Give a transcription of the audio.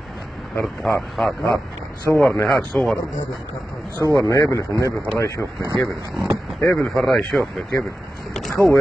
رد هاك هاك هاك، صورني هاك، صورني صورني. ابلف ابلف الرأي، شوف فيك، ابلف ابلف الرأي، شوف فيك، ابلف خوي.